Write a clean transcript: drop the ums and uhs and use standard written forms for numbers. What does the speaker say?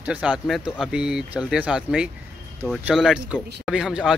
साथ में, तो अभी चलते हैं साथ में ही। तो चलो let's go. अभी हम आ